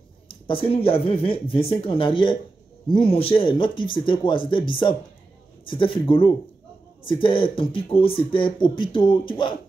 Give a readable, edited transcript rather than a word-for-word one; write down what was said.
Parce que nous, il y a 20, 20, 25 ans en arrière, nous, mon cher, notre kiff, c'était quoi? C'était Bissap, c'était Frigolo, c'était Tampico, c'était Popito, tu vois.